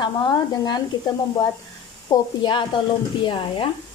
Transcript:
Sama dengan kita membuat popia atau lumpia ya.